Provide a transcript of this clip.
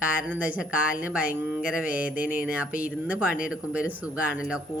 കാരണം എന്താ വെച്ചാൽ കാലിന് ഭയങ്കര വേദനയാണ്. അപ്പോൾ ഇരുന്ന് പണിയെടുക്കുമ്പോൾ ഒരു സുഖമാണല്ലോ.